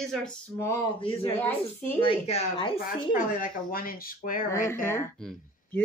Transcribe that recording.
These are small. These are, this Yeah, I is see. like a, I see. that's probably like a 1-inch square right there.